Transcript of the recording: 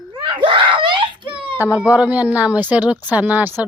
আমার বড় মেয়ের নাম হয়েছে রুকসানা, আর।